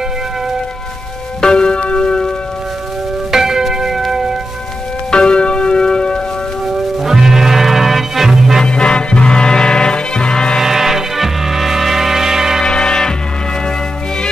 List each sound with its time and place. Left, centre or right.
1.4 s music: left
3.3 s church bell: centre
3.9 s music: centre
5.1 s music: left
7.1 s music: centre
8.6 s music: left
10.6 s music: centre
12.6 s music: left